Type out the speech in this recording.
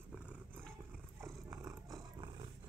(no speech)